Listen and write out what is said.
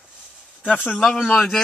Definitely love them on a